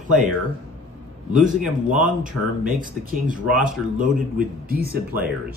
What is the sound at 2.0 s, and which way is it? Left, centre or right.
Speech, right.